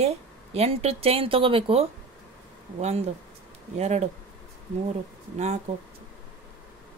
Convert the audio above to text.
8 chain ತಗೋಬೇಕು. 1 2 3 4.